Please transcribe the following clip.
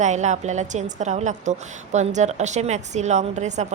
जायला आपल्याला चेंज करावा लागतो. पण जर असे maxi long dress आपण.